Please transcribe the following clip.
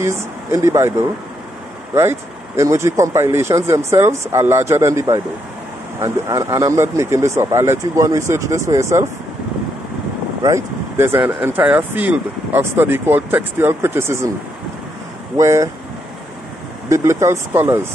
In the Bible, right, in which the compilations themselves are larger than the Bible. And I'm not making this up. I'll let you go and research this for yourself, right? There's an entire field of study called textual criticism, where biblical scholars